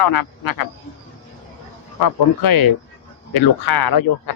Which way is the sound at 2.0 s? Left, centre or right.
Left.